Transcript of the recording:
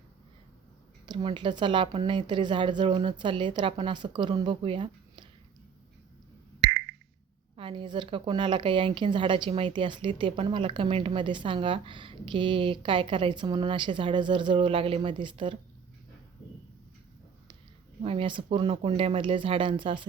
तर म्हटलं चला आपण नाहीतरी झाड जळूनच चालले, तर आपण असं करून बघूया. आणि जर का कोणाला काही आणखीन झाडाची माहिती असली ते पण मला कमेंटमध्ये सांगा की काय करायचं म्हणून असे झाडं जर जळू लागले मध्येच तर. आम्ही असं पूर्ण कुंड्यामधले झाडांचं असं.